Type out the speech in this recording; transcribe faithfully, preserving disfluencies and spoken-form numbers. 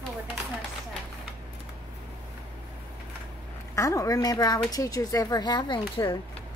With this much stuff. I don't remember our teachers ever having to.